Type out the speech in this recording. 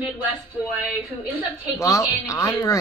Midwest boy who ends up taking in his